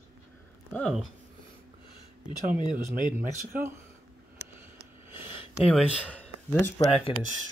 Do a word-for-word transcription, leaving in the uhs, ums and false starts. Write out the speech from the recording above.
Oh, you telling me it was made in Mexico? Anyways, this bracket is